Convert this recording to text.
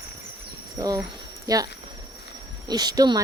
So yeah, ಇಷ್ಟು.